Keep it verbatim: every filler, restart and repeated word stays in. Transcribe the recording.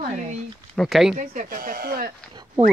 Ok. Questo è cacatua. Uh,